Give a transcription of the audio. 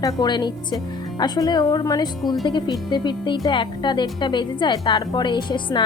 করে নিচ্ছে। আসলে ওর মানে স্কুল থেকে ফিরতে ফিরতেই তো 1টা 1:30 বেজে যায়, তারপরে এসে স্নান।